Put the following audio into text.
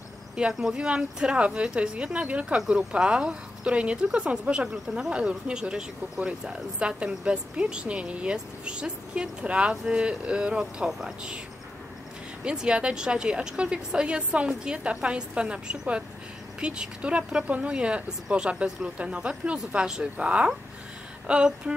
Jak mówiłam, trawy to jest jedna wielka grupa, w której nie tylko są zboża glutenowe, ale również ryż i kukurydza. Zatem bezpieczniej jest wszystkie trawy rotować. Więc jadać rzadziej, aczkolwiek są dieta państwa na przykład pić, która proponuje zboża bezglutenowe plus warzywa,